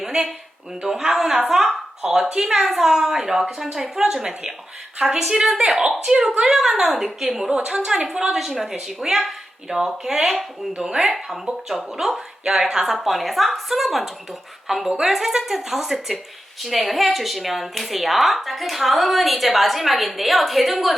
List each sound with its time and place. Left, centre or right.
0.0 s a sound: centre
0.9 s speech: centre
12.9 s speech: centre